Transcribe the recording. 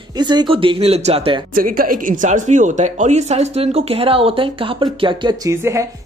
इस जगह को देखने लग जाता है। जगह का एक इंचार्ज भी होता है और ये सारे स्टूडेंट को कह रहा होता है कहाँ पर क्या क्या चीजें हैं।